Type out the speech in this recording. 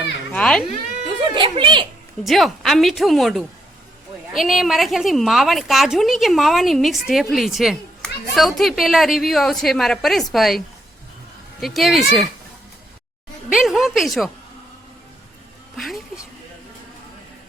હાલ. તું શું ઢેફલી? જો આ મીઠું મોઢું, એને મારા ખ્યાલથી માવાની, કાજુની કે માવાની મિક્સ ઢેફલી છે. સૌથી પહેલા રિવ્યુ આવશે મારા પરેશભાઈ કે કેવી છે. બેન, હું પીશો? પાણી પીશો?